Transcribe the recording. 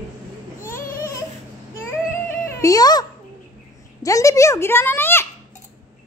पियो जल्दी पियो, गिराना नहीं है।